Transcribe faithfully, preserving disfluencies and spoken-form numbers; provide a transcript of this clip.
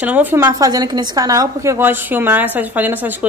Eu não vou filmar fazendo aqui nesse canal, porque eu gosto de filmar essas, fazendo essas coisas.